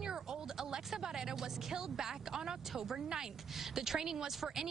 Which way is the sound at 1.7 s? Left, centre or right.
Centre.